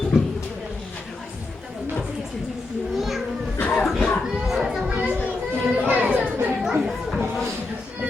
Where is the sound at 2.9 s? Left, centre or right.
Centre.